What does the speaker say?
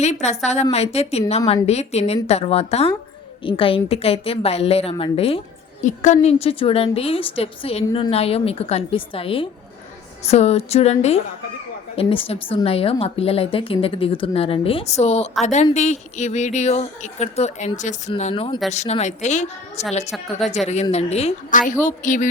ప్రసాదం అయితే తిన్నామండి. తినిన తర్వాత ఇంకా ఇంటికైతే బయలుదేరామండి. ఇక్కడ నుంచి చూడండి స్టెప్స్ ఎన్ని ఉన్నాయో మీకు కనిపిస్తాయి. సో చూడండి ఎన్ని స్టెప్స్ ఉన్నాయో. మా పిల్లలు అయితే కిందకి దిగుతున్నారండి. సో అదండి ఈ వీడియో ఇక్కడితో ఎండ్ చేస్తున్నాను. దర్శనం అయితే చాలా చక్కగా జరిగిందండి. I hope ఈ